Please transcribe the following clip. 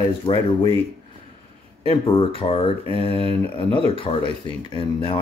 Rider Waite Emperor card and another card, I think. And now